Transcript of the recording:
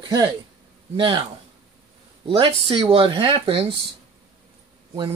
Okay, now let's see what happens when